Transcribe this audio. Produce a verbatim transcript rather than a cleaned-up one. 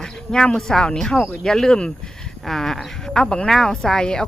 ยามมื้อเช้านี่เฮาก็อย่าลืมอ่าเอาบักนาวใส่เอา